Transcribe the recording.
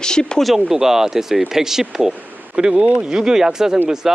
10호 정도가 됐어요. 110호. 그리고 유교 약사생불사.